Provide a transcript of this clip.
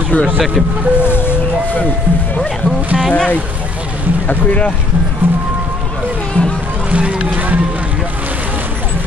For a second. ほら、お花。 Hey. Akira.